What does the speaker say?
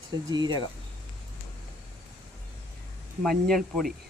ഇച്ചിരി ജീരകം, മഞ്ഞൾപ്പൊടി.